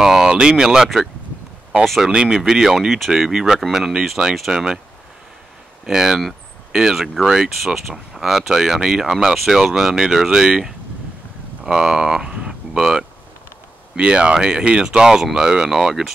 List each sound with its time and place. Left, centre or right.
0.0 s speech: centre
2.0 s speech: centre
5.9 s speech: centre
11.6 s speech: centre
12.7 s speech: centre
13.9 s speech: right